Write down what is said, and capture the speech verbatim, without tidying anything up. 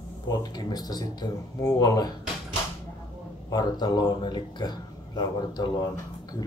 Potkimista sitten muualle vartaloon, eli ylävartaloon.